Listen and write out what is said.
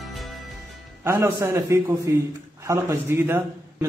أهلا وسهلا فيكم في حلقة جديدة.